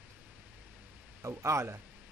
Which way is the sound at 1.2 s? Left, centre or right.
Right.